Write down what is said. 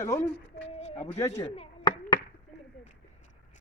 Gel oğlum. Ha buraya gel.